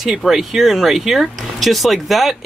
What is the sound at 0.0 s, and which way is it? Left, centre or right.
Speech, centre.